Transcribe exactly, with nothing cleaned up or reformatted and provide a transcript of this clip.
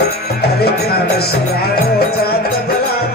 अरे खान सियाणो जात।